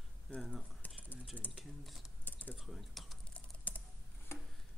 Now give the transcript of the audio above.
هنا Jenkins 80.